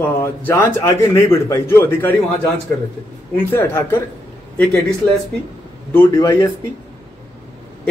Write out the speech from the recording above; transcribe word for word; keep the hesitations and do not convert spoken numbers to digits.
जांच आगे नहीं बढ़ पाई। जो अधिकारी वहां जांच कर रहे थे उनसे हटाकर एक एडिशनल एसपी, दो डीवाईएसपी।